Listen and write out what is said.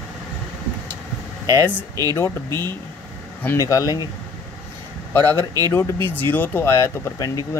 As A dot B हम निकाल लेंगे, और अगर ए dot B zero तो आया तो परपेंडिकुलर।